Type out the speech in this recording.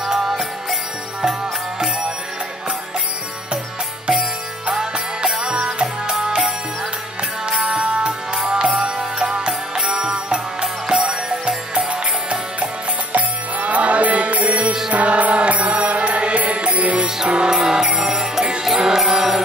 Hare Krishna, Hare Krishna, Krishna.